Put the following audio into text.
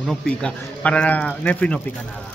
No pica. Para Netflix no pica nada.